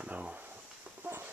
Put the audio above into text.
No.